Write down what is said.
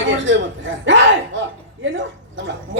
ನೋಡಿದ್ದೇವೆ ಮತ್ತೆ. ಏಯ್! ಹಾ. ಏನು? ಸಂಬಳ.